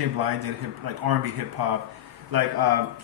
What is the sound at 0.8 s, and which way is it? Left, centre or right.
Speech, right.